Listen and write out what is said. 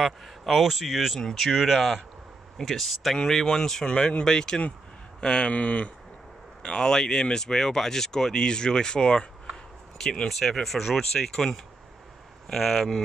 I also use Endura, I think it's Stingray ones for mountain biking. I like them as well, but I just got these really for keeping them separate for road cycling.